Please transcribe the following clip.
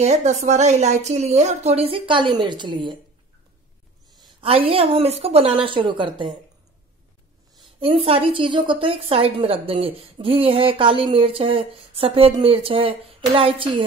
है, 10-12 इलायची ली है और थोड़ी सी काली मिर्च ली है। आइए अब हम इसको बनाना शुरू करते हैं। इन सारी चीजों को तो एक साइड में रख देंगे। घी है, काली मिर्च है, सफेद मिर्च है, इलायची।